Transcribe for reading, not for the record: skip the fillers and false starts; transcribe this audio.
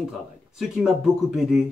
Travail. Ce qui m'a beaucoup aidé,